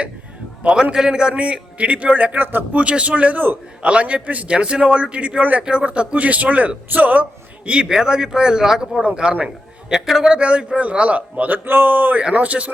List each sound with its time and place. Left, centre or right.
0.7 s a man's voice: centre; by 2.4 s right
2.4 s speech: right
2.7 s a man's voice: right
7.9 s speech: centre
10.3 s a man's voice: right
11.4 s speech: right
12.3 s a man's voice: right